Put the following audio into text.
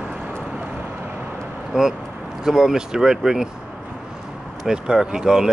Well, come on, Mr. Redwing. Where's Perky gone?